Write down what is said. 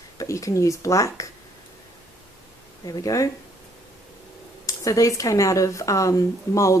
but you can use black. There we go. So these came out of mold.